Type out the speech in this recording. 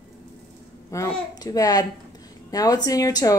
Well, too bad. Now it's in your toe.